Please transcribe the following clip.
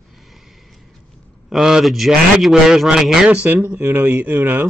The Jaguars, Ronnie Harrison, uno y uno.